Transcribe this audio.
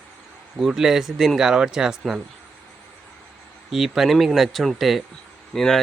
గూట్లో వేసి దీనికి అలవాటు చేస్తున్నాను. ఈ పని మీకు నచ్చుంటే నేను.